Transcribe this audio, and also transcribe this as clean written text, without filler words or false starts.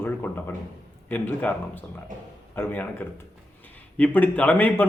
கொண்டவன் என்று காரணம் சொன்னார். அருமையான கருத்து. இப்படி தலைமை பண்பு.